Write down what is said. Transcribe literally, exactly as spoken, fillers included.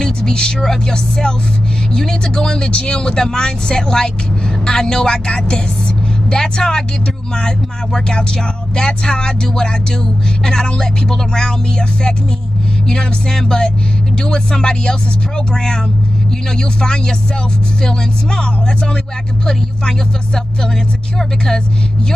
Need to be sure of yourself. You need to go in the gym with a mindset like, I know I got this. That's how I get through my, my workouts, y'all. That's how I do what I do. And I don't let people around me affect me. You know what I'm saying? But doing somebody else's program, you know, you'll find yourself feeling small. That's the only way I can put it. You find yourself feeling insecure because you're